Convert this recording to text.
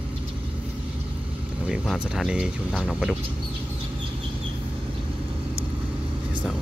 วิ่งผ่านสถานีชุมทางหนองปลาดุก เสา